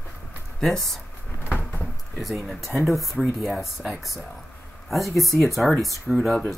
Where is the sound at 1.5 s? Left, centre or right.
Left.